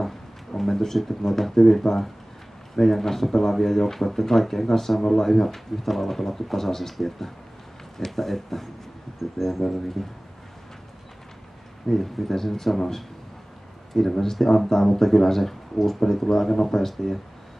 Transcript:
On menty sitten noita tyvimpää meidän kanssa pelaavia joukkueiden kaikkien kanssa me ollaan yhtä lailla pelattu tasaisesti, että eihän meillä niin, miten se nyt sanoisi, ilmeisesti antaa, mutta kyllä se uusi peli tulee aika nopeasti ja